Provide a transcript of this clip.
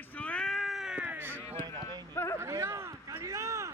¡Eso es! Buena, Beni. ¡Calidad! ¡Calidad!